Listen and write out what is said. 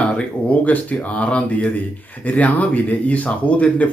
August 6-ാം തീയതി രാവിലെ ഈ സഹോദരന്റെ